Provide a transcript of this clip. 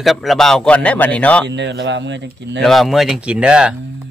ກັບລະບ່າວກ່ອນໄດ້ບັດນີ້ເນາະ. ກິນເດີ ລະບ່າວເມືອຈັ່ງກິນເດີ ລະບ່າວເມືອຈັ່ງກິນເດີ.